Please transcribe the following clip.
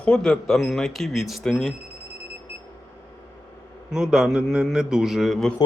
Ходить там на якій відстані? Ну да, не дуже виходить.